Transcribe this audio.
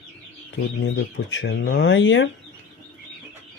Тут ніби починає.